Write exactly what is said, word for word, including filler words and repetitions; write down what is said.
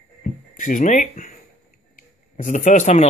Excuse me. This is the first time in a